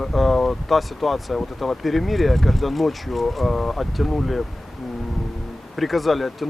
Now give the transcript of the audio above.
Та ситуация вот этого перемирия, когда ночью оттянули, приказали оттянуть.